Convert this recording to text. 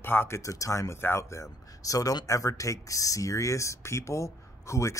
Pockets of time without them. So don't ever take serious people who